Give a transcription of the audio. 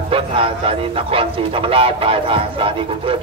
ต้นทางสถานีนครศรีธรรมราชปลายทางสถานีกรุงเทพ